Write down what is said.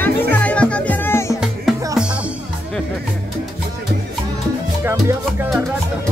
A mí no la iba a cambiar a ella. Cambiamos cada rato.